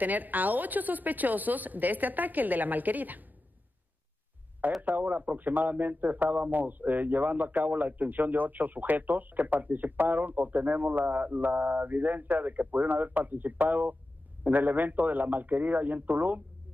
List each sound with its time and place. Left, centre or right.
0.0 s a man's voice: right
4.8 s a man's voice: right